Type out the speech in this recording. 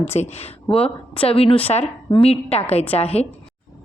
व चवीनुसार मीठ टाकायचं आहे.